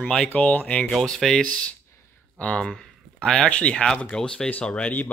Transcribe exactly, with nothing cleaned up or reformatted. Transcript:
Michael and Ghostface. Um, I actually have a Ghostface already, but